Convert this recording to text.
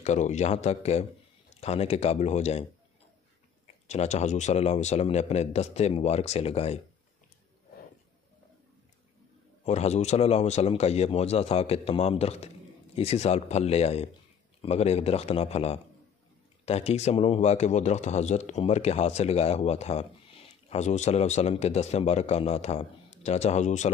करो यहाँ तक कि खाने के काबिल हो जाएं। चुनांचे हज़ूर सल्लल्लाहु अलैहि वसल्लम ने अपने दस्ते मुबारक से लगाए। और हज़ूर सल्लल्लाहु अलैहि वसल्लम का ये मुआजिज़ा था कि तमाम दरख्त इसी साल फल ले आए, मगर एक दरख्त ना फला। तहकीक से मालूम हुआ कि वो दरख्त हज़रत उमर के हाथ से लगाया हुआ था, हज़ूर सल्लल्लाहु अलैहि वसल्लम के दस्ते मुबारक का ना था। चुनांचे हज़ूर।